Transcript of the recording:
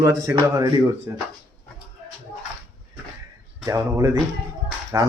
আছে সেগুলো এখন রেডি করছে। যেমন বলে দিই।